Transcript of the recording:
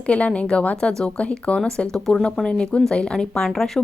केल्याने गव्हाचा जो काही कण असेल तो पूर्णपणे निघून जाईल आणि पांढरा शुभ्र.